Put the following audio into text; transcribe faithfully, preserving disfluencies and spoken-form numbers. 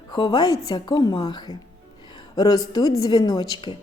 Ховаються комахи. Ростуть дзвіночки.